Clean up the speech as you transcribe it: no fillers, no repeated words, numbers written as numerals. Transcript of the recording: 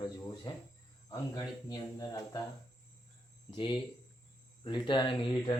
જોવું છે અંકગણિતની અંદર આવતા જે લીટર અને મિલીલીટર.